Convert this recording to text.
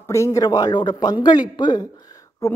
அப்படிங்கிறவாளோட பங்களிப்பு.